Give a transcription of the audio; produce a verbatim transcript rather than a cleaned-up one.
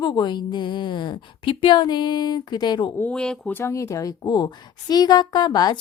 보고 있는 빗변은 그대로 O에 고정이 되어 있고 C각과 마주.